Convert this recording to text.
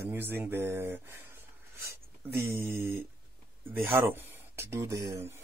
I'm using the harrow to do the.